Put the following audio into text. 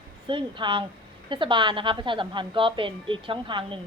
ซึ่งทางเทศบาลนะคะ ประชาสัมพันธ์ก็เป็นอีกช่องทางหนึ่ง